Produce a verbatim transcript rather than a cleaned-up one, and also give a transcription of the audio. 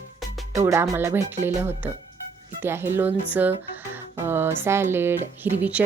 एवढं आम्हाला भेटलेलं होतं. इथे आहे लोणचं, सॅलेड, हिरवी चटणी.